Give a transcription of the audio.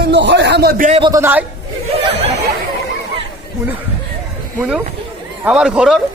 নহয় হা, মই বিয়াই পতা নাই। মুনু, মুনু, আমাৰ ঘৰৰ।